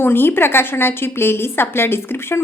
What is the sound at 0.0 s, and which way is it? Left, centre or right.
Speech, left.